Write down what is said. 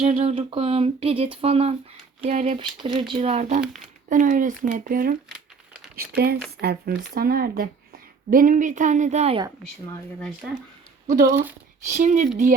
Koyuyorum. Pirit falan diğer yapıştırıcılardan ben öylesine yapıyorum. İşte selfie'miz sona erdi. Benim bir tane daha yapmışım arkadaşlar. Bu da o. Şimdi diğer.